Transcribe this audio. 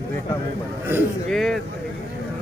देखा वो बताएं। ये।